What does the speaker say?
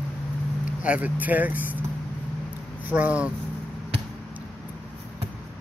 I have a text from